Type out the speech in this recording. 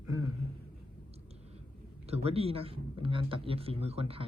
ถือว่าดีนะ เป็นงานตัดเย็บฝีมือคนไทย